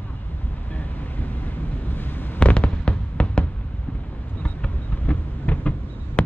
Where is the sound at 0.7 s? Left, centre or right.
Left.